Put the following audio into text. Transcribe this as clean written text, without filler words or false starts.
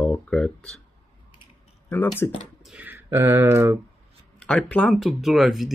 Socket. And that's it. I plan to do a video.